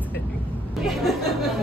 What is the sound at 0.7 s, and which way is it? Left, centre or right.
Speech, centre.